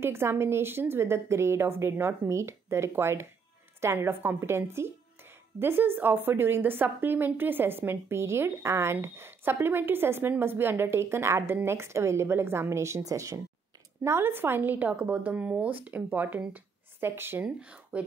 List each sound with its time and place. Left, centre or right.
0.0 s a woman's voice: right
4.4 s a woman's voice: right
14.0 s speech: right
17.0 s a woman's voice: right
17.5 s speech: centre